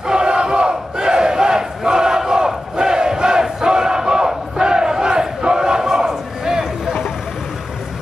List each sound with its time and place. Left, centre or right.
0.0 s battle cry: centre